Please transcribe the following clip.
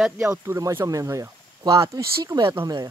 Metros de altura mais ou menos aí, ó. 4, uns 5 metros mais ou menos aí, ó.